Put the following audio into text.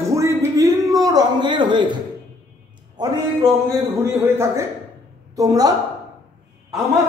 ঘুড়ি বিভিন্ন রঙের হয়ে থাকে, অনেক রঙের ঘুড়ি হয়ে থাকে। তোমরা আমার